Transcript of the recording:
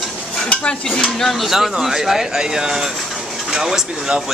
In France, you didn't learn those techniques, No, I, right? I always been in love with.